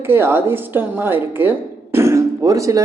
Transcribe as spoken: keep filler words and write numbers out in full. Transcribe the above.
அதிர்ஷ்டமாக இருக்குது. ஒரு சில.